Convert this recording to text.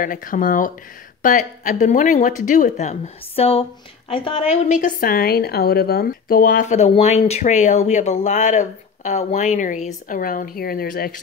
To come out, but I've been wondering what to do with them. So I thought I would make a sign out of them, go off of the wine trail. We have a lot of wineries around here, and there's actually